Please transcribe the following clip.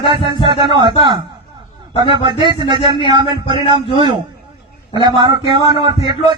બધા સંસાધનો હતા, તમે બધે જ નજરની સામે પરિણામ જોયું. એટલે મારો કહેવાનો અર્થ એટલો.